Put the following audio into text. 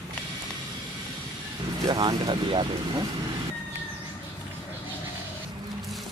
Icyo hanze hariya.